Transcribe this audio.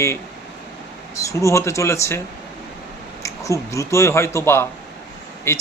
শুরু হতে চলেছে খুব দ্রুতই হয়তো বা। এই।